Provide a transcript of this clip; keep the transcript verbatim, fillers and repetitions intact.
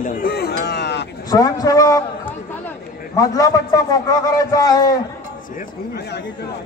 स्वयंसेवक, मधला पट्टा मोकळा करायचा आहे.